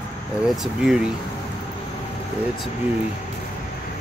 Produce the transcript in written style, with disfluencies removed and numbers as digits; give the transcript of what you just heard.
And it's a beauty. It's a beauty.